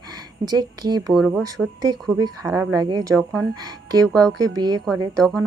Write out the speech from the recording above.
যে কি বলবো, সত্যি খুবই খারাপ লাগে যখন কেউ কাউকে বিয়ে করে তখন।